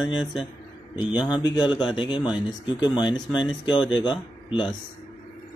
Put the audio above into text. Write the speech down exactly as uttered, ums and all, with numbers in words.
Minus है, तो यहाँ भी क्या लगा देंगे? माइनस, क्योंकि माइनस माइनस क्या हो जाएगा? प्लस।